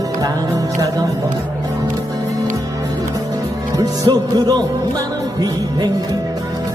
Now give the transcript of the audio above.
가는 자전거, 물속으로 나는 비행기.